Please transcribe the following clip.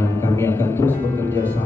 Kami akan terus bekerja sama.